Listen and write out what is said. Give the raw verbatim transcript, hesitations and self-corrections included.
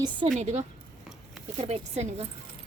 ఇస్తాను, ఇదిగో ఇక్కడ పెట్టేసాను, ఇదిగో.